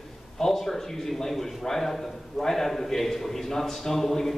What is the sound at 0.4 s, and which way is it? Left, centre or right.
A man's voice, centre.